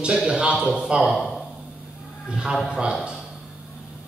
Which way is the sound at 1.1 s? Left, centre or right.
Centre.